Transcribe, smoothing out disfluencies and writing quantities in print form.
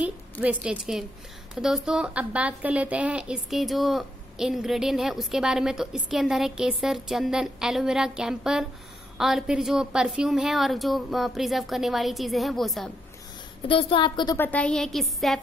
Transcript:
Wastage के। तो दोस्तों अब बात कर लेते हैं इसके जो इंग्रेडिएंट है उसके बारे में। तो इसके अंदर है केसर, चंदन, aloe vera, camper और फिर जो परफ्यूम है और जो प्रिजर्व करने वाली चीज़ें हैं वो सब। तो दोस्तों आपको तो पता ही है कि।